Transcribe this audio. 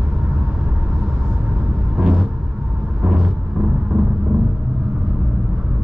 (no speech)